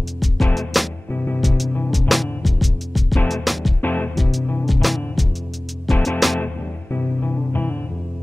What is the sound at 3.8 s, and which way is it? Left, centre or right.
Music, left.